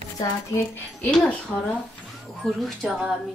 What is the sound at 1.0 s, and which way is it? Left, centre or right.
A woman's voice, centre.